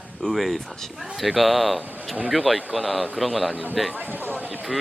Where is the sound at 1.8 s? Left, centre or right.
Right.